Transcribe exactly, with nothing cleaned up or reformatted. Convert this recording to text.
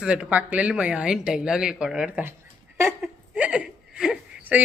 పక్కన మా ఆయన డైలాగులు కూడా. సో.